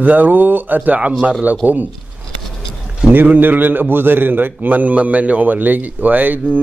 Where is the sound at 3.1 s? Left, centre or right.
Right.